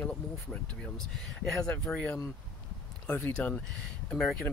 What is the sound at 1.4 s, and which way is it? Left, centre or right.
Speech, centre.